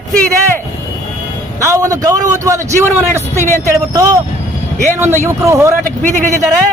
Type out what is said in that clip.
ಇದೆ, ನಾವು ಒಂದು ಗೌರವಯುತವಾದ ಜೀವನವನ್ನು ನಡೆಸುತ್ತೀವಿ ಅಂತ ಹೇಳ್ಬಿಟ್ಟು ಏನೊಂದು ಯುವಕರು ಹೋರಾಟಕ್ಕೆ ಬೀದಿಗಿಳಿದಿದ್ದಾರೆ.